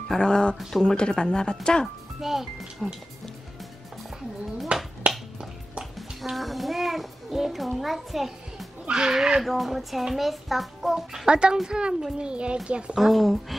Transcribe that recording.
여러 동물들을 만나봤죠? 네. 응. 저는 이 동화책이 너무 재밌었고 어떤 사람 분이 얘기했어?